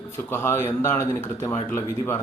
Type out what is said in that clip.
ഫുഖഹ എന്താണ് ഇതിന് കൃത്യമായിട്ടുള്ള വിധി.